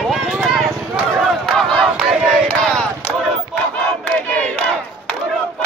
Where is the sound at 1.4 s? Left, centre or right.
Centre.